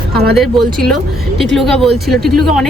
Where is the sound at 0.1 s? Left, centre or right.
Right.